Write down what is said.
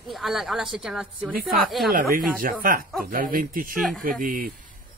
Alla segnalazione. Di fatto l'avevi già fatto, dal 25 di